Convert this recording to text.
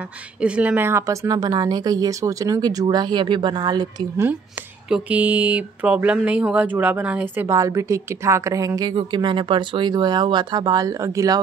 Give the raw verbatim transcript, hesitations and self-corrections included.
इसलिए मैं यहाँ पर ना बनाने का ये सोच रही हूँ कि जूड़ा ही अभी बना लेती हूँ, क्योंकि प्रॉब्लम नहीं होगा जूड़ा बनाने से, बाल भी ठीक ठाक रहेंगे, क्योंकि मैंने परसों ही धोया हुआ था, बाल गीला।